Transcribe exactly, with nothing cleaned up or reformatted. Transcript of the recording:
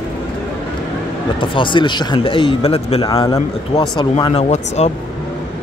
لتفاصيل الشحن لأي بلد بالعالم تواصلوا معنا واتساب.